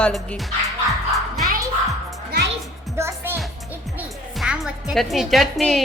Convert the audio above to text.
લગી. Guys, guys, dosa, idli, sambar, chutney, chutney.